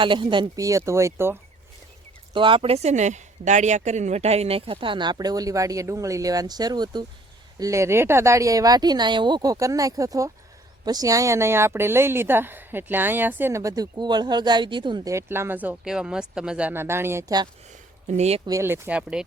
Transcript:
કાલે હંધાને પિયત હોય તો આપણે છે ને દાળિયા કરીને વઢાવી નાખ્યા હતા અને આપણે ઓલી વાડીએ ડુંગળી લેવાનું શરૂ હતું, એટલે રેઢા દાળિયા એ વાઢીને અહીંયા ઓઘો કરી નાખ્યો હતો. પછી અહીંયા ને અહીંયા આપણે લઈ લીધા. એટલે અહીંયા છે ને બધું કુવળ હળગાવી દીધું ને તે એટલામાં જો કેવા મસ્ત મજાના દાણિયા થયા. અને એક વેલેથી આપણે.